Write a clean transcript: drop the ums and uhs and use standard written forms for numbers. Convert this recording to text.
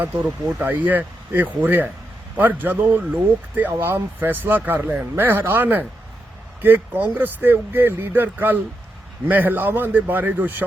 توں رپورٹ آئی ہے، ایہہ ہو رہیا ہے۔ پر جدوں لوک تے عوام فیصلہ کر لین، میں حیران ہاں کہ کانگریس دے اگھے لیڈر کل مہلاواں دے بارے جو